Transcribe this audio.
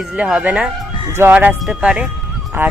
ভিজলে হবে না, জ্বর আসতে পারে। আর